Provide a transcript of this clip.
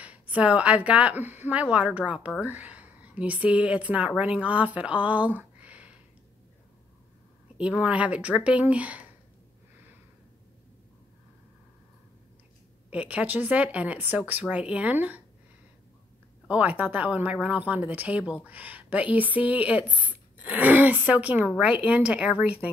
So I've got my water dropper. You see it's not running off at all. Even when I have it dripping, it catches it and it soaks right in. Oh, I thought that one might run off onto the table. But you see it's soaking right into everything.